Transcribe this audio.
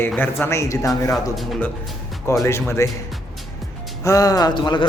घरचा नाही, जिथं आम्ही राहतो मुलं कॉलेजमध्ये. हा, तुम्हाला.